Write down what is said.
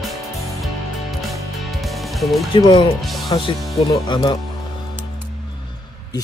この一番端っこの穴。